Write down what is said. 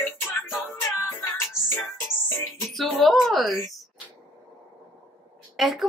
Su voz. Es como